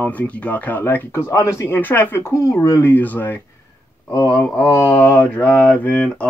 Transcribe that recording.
Don't think you got Cadillac. Because honestly, in traffic, who really is like, oh, I'm all driving.